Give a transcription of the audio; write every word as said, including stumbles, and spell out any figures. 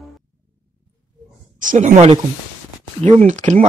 السلام عليكم. اليوم نتكلموا.